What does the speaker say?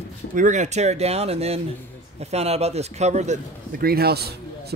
We were going to tear it down, and then I found out about this cover that the greenhouse